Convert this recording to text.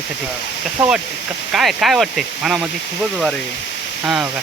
कसं वाटतं, कसं काय काय वाटतंय मनामध्ये? खूपच भारी. हां का?